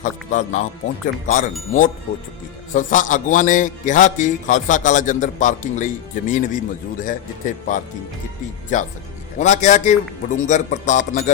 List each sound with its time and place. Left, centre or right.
0.0 s a man's voice: left
2.7 s a man's voice: left